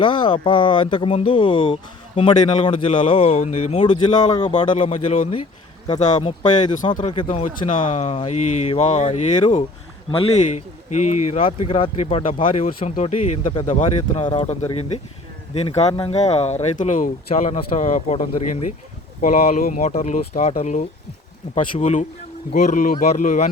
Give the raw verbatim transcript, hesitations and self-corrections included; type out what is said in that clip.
పా- ఇంతకుముందు ఉమ్మడి నల్గొండ జిల్లాలో ఉంది. ఇది మూడు జిల్లాల బార్డర్ల మధ్యలో ఉంది. గత ముప్పై ఐదు సంవత్సరాల క్రితం వచ్చిన ఈ వా ఏరు మళ్ళీ ఈ రాత్రికి రాత్రి పడ్డ భారీ వర్షంతో ఇంత పెద్ద భారీ ఎత్తున రావడం జరిగింది. దీని కారణంగా రైతులు చాలా నష్టపోవడం జరిగింది. పొలాలు, మోటార్లు, స్టార్టర్లు, పశువులు, గొర్రెలు, బర్రెలు ఇవన్నీ.